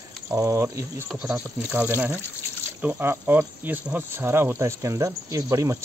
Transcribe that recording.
और इसको फटाफट निकाल देना है। तो और ये बहुत सारा होता है इसके अंदर, ये बड़ी मच्छी।